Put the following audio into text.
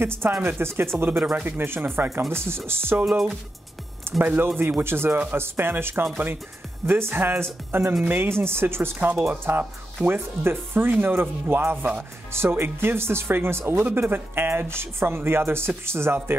It's time that this gets a little bit of recognition of Fracom. This is Solo by Loewe, which is a Spanish company. This has an amazing citrus combo up top with the fruity note of guava. So it gives this fragrance a little bit of an edge from the other citruses out there.